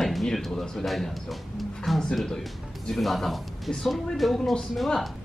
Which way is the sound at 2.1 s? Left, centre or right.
Centre.